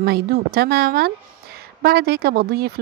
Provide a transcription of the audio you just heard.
ما يدوب تماما. بعد هيك بضيف.